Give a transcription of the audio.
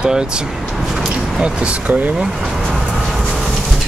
Натискаємо.